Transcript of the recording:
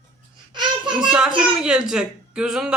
Misafir mi gelecek? Gözünü de